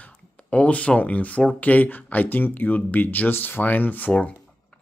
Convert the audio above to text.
Also in 4K, I think you'd be just fine for